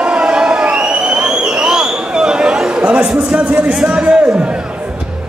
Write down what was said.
Aber ich muss ganz ehrlich sagen,